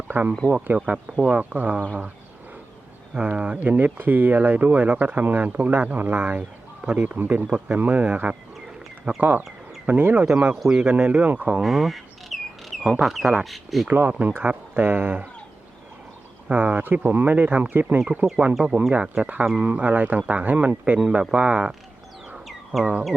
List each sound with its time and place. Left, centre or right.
0.1 s speech: right
3.2 s speech: right
10.5 s speech: centre
10.8 s speech: centre
11.6 s a sound: centre
12.9 s speech: centre
13.8 s speech: right
16.5 s speech: right
18.2 s speech: right
18.6 s speech: centre
22.4 s bird: centre